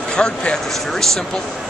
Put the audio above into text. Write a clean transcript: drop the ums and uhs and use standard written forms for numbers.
Hardpath is very simple.